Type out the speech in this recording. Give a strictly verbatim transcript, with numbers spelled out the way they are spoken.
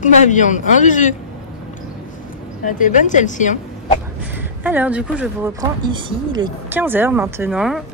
Ma viande, hein Juju? Ah, t'es bonne celle-ci, hein. Alors du coup je vous reprends ici, il est quinze heures maintenant.